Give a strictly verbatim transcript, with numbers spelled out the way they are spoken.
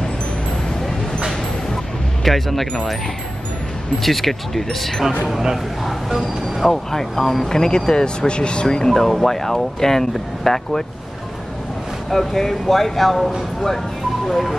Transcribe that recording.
Guys, I'm not gonna lie. I'm too scared to do this. Oh, hi. Um, can I get the Swisher Sweet and the White Owl and the Backwood? Okay, White Owl, what flavor?